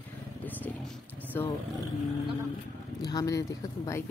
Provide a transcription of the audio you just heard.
this day. So यहाँ मैंने देखा कि बाइक।